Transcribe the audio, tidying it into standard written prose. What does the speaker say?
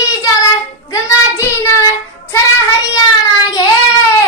जावे, गंगा जी नहावे, छोरा हरियाणा के।